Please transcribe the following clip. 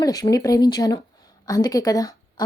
లక్ష్మిని ప్రేమించాను. అందుకే కదా.